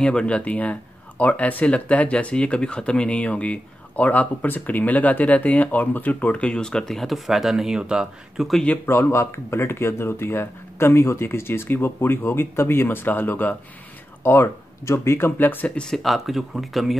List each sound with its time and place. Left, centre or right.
0.0 s speech: centre
8.8 s speech: left
15.7 s speech: centre